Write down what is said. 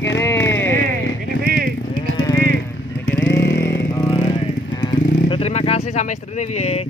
Kene. Kene, Bi. Kene. Nah, berterima kasih sama istrinya piye?